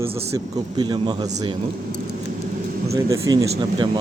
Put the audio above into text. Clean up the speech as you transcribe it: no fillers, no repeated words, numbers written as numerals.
Засипку біля магазину. Вже йде фінішна пряма.